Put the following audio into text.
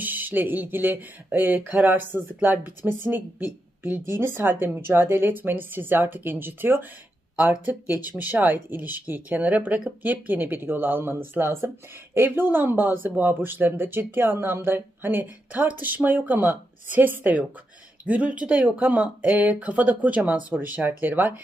Geçmişle ilgili kararsızlıklar bitmesini bildiğiniz halde mücadele etmeniz sizi artık incitiyor. Artık geçmişe ait ilişkiyi kenara bırakıp yepyeni bir yol almanız lazım. Evli olan bazı boğa burçlarında ciddi anlamda hani tartışma yok ama ses de yok. Gürültü de yok ama kafada kocaman soru işaretleri var.